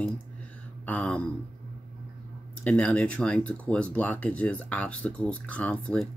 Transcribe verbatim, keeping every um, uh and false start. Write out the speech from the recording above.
Um, and now they're trying to cause blockages, obstacles, conflict.